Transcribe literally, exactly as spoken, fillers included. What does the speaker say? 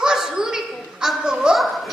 Журик, а кого?